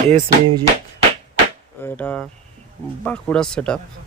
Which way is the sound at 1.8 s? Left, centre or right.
Centre.